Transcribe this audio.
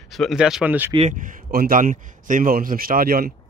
Es wird ein sehr spannendes Spiel und dann sehen wir uns im Stadion.